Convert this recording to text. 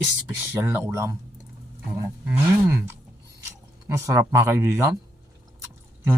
Espesyal na ulam. Masarap, mga kaibigan. Yun.